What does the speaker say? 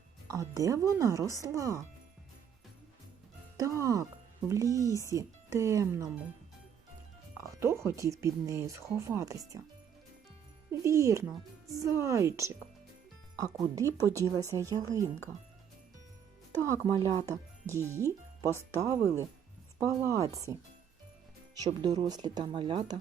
А де вона росла? Так, в лісі темному. А хто хотів під нею сховатися? Вірно, зайчик. А куди поділася ялинка? Так, малята, її поставили в палаці, щоб дорослі та малята.